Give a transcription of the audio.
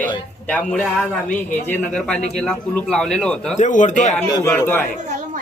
त्यामुळे आज आम्ही हे जे नगरपालिकेला कुलूप लावलेलं होतं ते उघडतोय. ते आम्ही उघडतो आहे.